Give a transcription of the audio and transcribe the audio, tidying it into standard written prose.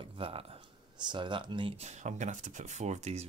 Like that. So that need, I'm gonna have to put 4 of these.